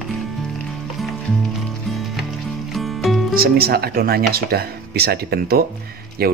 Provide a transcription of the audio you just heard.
Semisal adonannya sudah bisa dibentuk, ya.